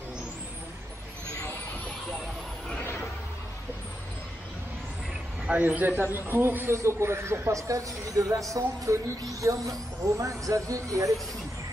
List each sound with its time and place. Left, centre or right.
2.8 s a sound: left
5.5 s a man's voice: right
7.6 s speech: right